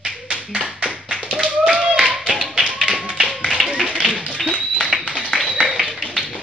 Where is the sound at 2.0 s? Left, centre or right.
Right.